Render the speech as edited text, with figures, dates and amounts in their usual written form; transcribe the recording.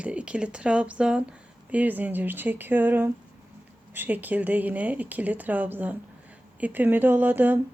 İkili trabzan, bir zincir çekiyorum. Bu şekilde yine ikili trabzan. İpimi doladım.